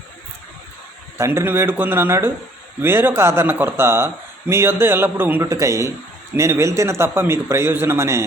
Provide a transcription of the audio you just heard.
తండ్రిని వేడుకొందును అన్నాడు. వేరొక ఆదరణకర్త మీ యొద్ద ఎల్లప్పుడూ ఉండుటకై నేను వెళ్తేనే తప్ప మీకు ప్రయోజనమనే.